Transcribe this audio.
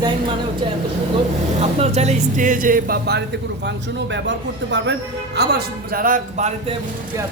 Design মানে হচ্ছে এত সুন্দর, আপনারা চাইলে স্টেজে বা বাড়িতে কোনো ফাংশনও ব্যবহার করতে পারবেন। আবার যারা বাড়িতে মুরব্বী।